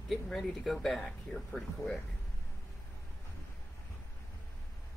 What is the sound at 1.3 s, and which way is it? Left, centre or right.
Speech, left.